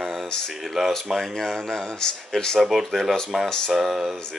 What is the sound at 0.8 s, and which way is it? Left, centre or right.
Speech, centre.